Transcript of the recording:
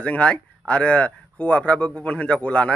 जोंहाय आरो हौवाफ्राबो गुबुन हिनजावखौ लानानै।